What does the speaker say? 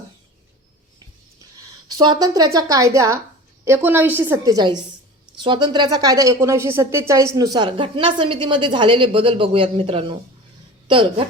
स्वातंत्र्याचा कायदा 1947, स्वातंत्र्याचा कायदा 1947 नुसार घटना समितीमध्ये झालेले बदल बघूयात मित्रांनो. तर.